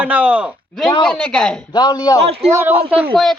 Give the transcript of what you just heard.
बनाओ, ड्रिंक करने का है। जाओ, ले आओ। पार्टी हो, और उन सबको एक।